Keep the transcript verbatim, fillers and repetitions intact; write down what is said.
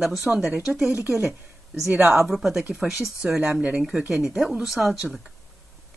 Bu son derece tehlikeli. Zira Avrupa'daki faşist söylemlerin kökeni de ulusalcılık.